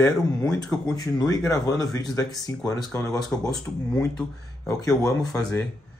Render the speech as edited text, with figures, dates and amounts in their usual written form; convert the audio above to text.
Espero muito que eu continue gravando vídeos daqui 5 anos, que é um negócio que eu gosto muito, é o que eu amo fazer.